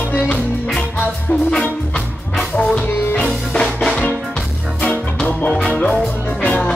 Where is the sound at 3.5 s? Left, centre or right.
Centre.